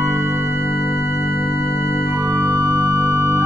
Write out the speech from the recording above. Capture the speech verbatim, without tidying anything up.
(no speech)